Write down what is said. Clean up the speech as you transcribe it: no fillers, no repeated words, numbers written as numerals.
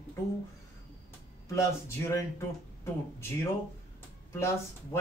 2 plus 0 into 2 0 plus 1.